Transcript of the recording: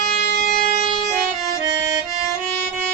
(no speech)